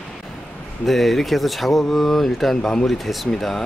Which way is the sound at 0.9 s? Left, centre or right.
Centre.